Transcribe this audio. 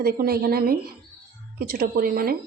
দেখুন, এখানে আমি কিছুটা পরিমাণে।